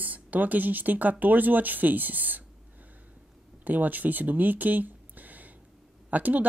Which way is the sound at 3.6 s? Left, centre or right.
Right.